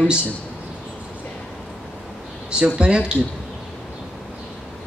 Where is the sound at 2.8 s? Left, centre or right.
Centre.